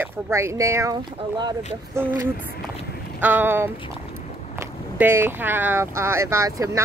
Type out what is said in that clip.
For right now, a lot of the foods they have advised him not.